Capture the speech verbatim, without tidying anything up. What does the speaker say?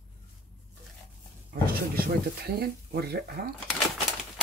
ارش لي شوية طحين ورقها.